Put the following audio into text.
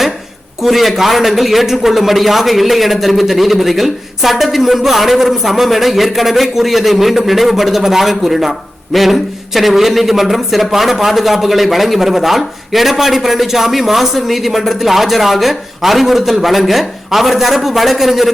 கூறிய காரணங்கள் ஏற்றுக்கொள்ளும்படியாக இல்லை என தெரிவித்த நீதிபதிகள் சட்டத்தின் முன்பு அனைவரும் சமம் என ஏற்கனவே கூறியதை மீண்டும் நினைவுபடுத்துவதாக கூறினார். மேலும் சென்னை உயர்நீதிமன்றம் சிறப்பான பாதுகாப்புகளை வழங்கி வருவதால் எடப்பாடி பழனிசாமி மாஸ்டர் நீதிமன்றத்தில் ஆஜராக அறிவுறுத்தல் வழங்க அவர் தரப்பு வழக்கறிஞர்.